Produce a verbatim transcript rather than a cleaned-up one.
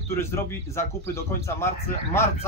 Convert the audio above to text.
Który zrobi zakupy do końca marca, marca.